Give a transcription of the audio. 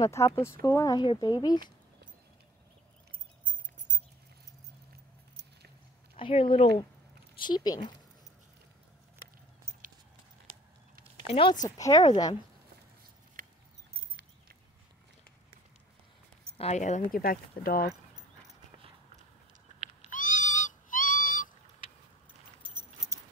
The top of school and I hear babies. I hear a little cheeping. I know it's a pair of them. Oh yeah, let me get back to the dog.